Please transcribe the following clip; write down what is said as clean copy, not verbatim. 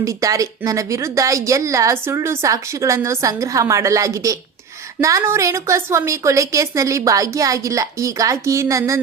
ನನ್ನ ವಿರುದ್ಧ ಎಲ್ಲ ಸುಳ್ಳು ಸಾಕ್ಷಿಗಳನ್ನು ಸಂಗ್ರಹ ಮಾಡಲಾಗಿದೆ. ನಾನು ರೇಣುಕಾಸ್ವಾಮಿ ಕೊಲೆ ಕೇಸ್ನಲ್ಲಿ ಭಾಗಿಯಾಗಿಲ್ಲ. ಹೀಗಾಗಿ ನನ್ನನ್ನು.